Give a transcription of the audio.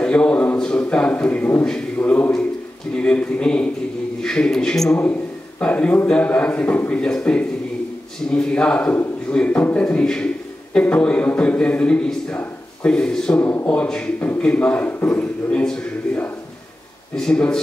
Non soltanto di luci, di colori, di divertimenti, di cene e cenoni, ma di ricordarla anche per quegli aspetti di significato di cui è portatrice, e poi non perdendo di vista quelle che sono oggi più che mai, poi Lorenzo ce lo dirà, le situazioni.